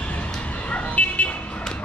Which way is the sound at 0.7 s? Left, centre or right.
Left.